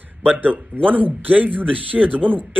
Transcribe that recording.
But the one who gave you the shares, the one who